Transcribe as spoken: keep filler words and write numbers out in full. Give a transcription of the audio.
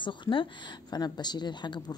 سخنة، فأنا بشيل الحاجة.